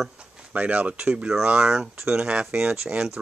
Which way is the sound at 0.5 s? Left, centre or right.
Right.